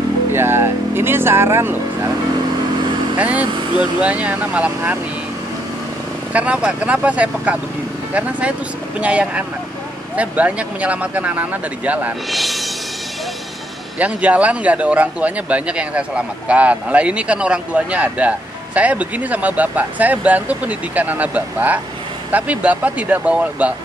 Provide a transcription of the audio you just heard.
Ya, ini saran loh, saran. Kayaknya dua-duanya anak malam hari. Karena apa? Kenapa saya peka begini? Karena saya tuh penyayang anak. Saya banyak menyelamatkan anak-anak dari jalan. Yang jalan nggak ada orang tuanya banyak yang saya selamatkan. Nah, ini kan orang tuanya ada. Saya begini sama bapak, saya bantu pendidikan anak bapak, tapi bapak tidak bawa.